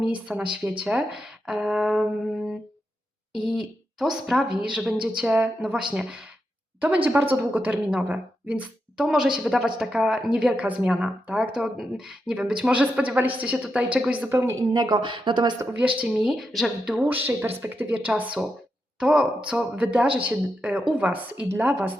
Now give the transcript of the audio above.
Miejsca na świecie. I to sprawi, że będziecie, no właśnie, to będzie bardzo długoterminowe, więc to może się wydawać taka niewielka zmiana, tak? To nie wiem, być może spodziewaliście się tutaj czegoś zupełnie innego, natomiast uwierzcie mi, że w dłuższej perspektywie czasu to, co wydarzy się u Was i dla Was.